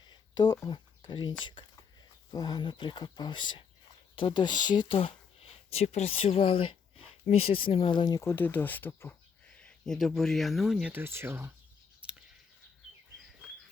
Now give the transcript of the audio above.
То о, корінчик погано прикопався. То дощі, то ці працювали. Місяць не мало нікуди доступу. Ні до бур'яну, ні до чого.